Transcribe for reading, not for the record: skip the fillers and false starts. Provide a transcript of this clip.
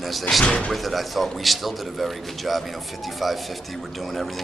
As they stayed with it, I thought we still did a very good job. You know, 55-50, we're doing everything.